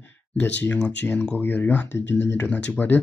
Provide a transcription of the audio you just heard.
བརྒྱ་ཆ་50་ཡན་དགོས་ཀྱི་ཡོད་རེད་ཡ། དེ་རྒྱུན་ལྡན་གྱི་འགྲོ་སྟངས་གཅིག་པ་རེད།